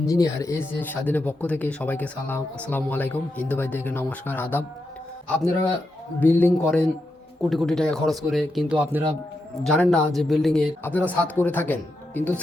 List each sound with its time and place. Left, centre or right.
0.1 s speech: centre
6.1 s speech: centre
9.6 s speech: centre